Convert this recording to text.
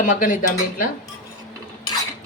మగ్గనిద్దాం దీంట్లో.